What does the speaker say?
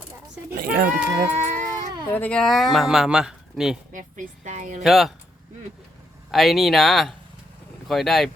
สวัสดีครับ สวัสดีครับ มามามานี่ แบบฟรีสไตล์เลย เธอ ไอ้นี่นะคอยได้